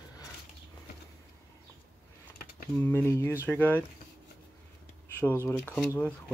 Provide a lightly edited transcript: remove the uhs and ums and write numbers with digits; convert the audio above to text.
Mini user guide shows what it comes with,